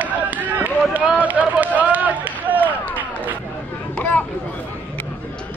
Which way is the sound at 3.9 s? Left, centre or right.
Centre.